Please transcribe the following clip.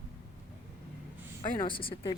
Ayun o, CCTV.